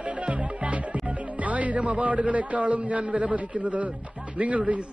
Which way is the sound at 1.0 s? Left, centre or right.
Right.